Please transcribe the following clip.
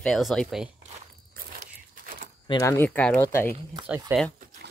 Feo soy, pues. Mira mi carota ahí, soy feo.